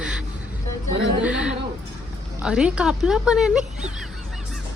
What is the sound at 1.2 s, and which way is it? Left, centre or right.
Speech, centre.